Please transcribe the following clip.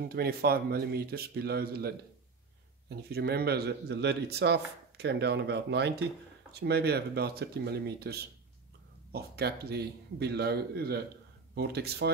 125 millimeters below the lid. And if you remember, the lid itself came down about 90, so you maybe have about 30 millimeters of gap there below the VortexFinder.